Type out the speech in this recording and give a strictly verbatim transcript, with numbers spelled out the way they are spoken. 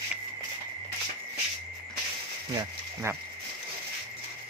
เนี่ยนะครับ